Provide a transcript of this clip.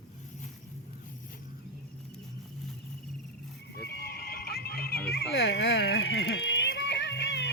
அந்த இல்ல.